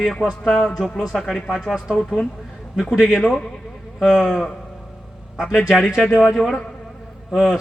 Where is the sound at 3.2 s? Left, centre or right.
Centre.